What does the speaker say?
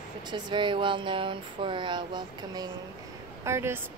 Which is very well known for welcoming artists.